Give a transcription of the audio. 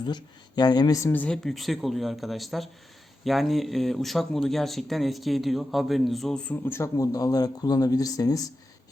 Yani MS'imiz hep yüksek oluyor arkadaşlar. Yani uçak modu gerçekten etki ediyor. Haberiniz olsun. Uçak modunu alarak kullanabilirseniz.